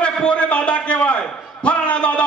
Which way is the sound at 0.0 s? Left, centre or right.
Left.